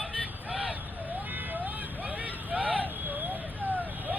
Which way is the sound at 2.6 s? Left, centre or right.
Right.